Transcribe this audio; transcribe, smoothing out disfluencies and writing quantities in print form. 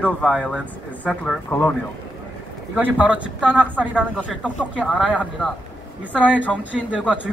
Violence is settler colonial. 이것이 바로 집단 학살이라는 것을 똑똑히 알아야 합니다. 이스라엘 정치인들과